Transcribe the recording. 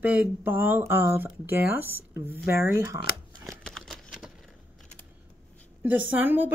Big ball of gas, very hot. The sun will